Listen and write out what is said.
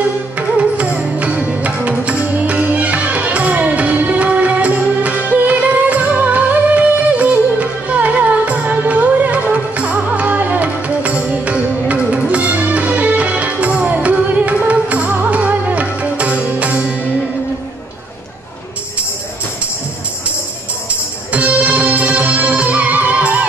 (no speech)